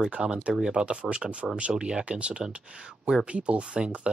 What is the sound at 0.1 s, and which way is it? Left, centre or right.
Speech, right.